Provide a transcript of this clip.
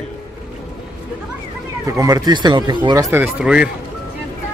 Te convertiste en lo que juraste destruir.